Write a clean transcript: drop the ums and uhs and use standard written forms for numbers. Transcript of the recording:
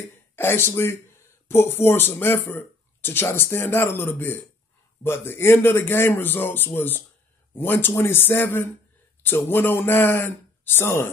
Actually put forth some effort to try to stand out a little bit. But the end of the game results was 127 to 109 Suns.